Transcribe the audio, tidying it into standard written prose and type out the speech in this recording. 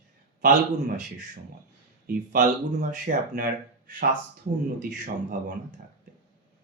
ফাল্গুন মাসের সময়। এই ফাল্গুন মাসে আপনার স্বাস্থ্য উন্নতির সম্ভাবনা থাকবে।